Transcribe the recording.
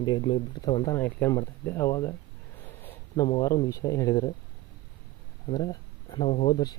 ದೇಹದ ಮೇಲೆ ಬೀಳ್ತಾವಂತ ನಾನು ಎಕ್ಸ್ಪ್ಲೇನ್ ಮಾಡ್ತಾಯಿದ್ದೆ. ಆವಾಗ ನಮ್ಮ ಅವ್ವಾರು ಒಂದು ವಿಷಯ ಹೇಳಿದ್ರು. ಅಂದ್ರೆ ನಾವು ಹೋದ ವರ್ಷ.